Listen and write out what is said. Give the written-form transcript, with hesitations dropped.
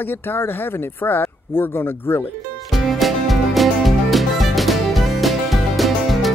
I get tired of having it fried, we're going to grill it.